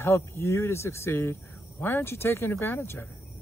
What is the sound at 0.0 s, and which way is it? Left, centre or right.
Speech, left.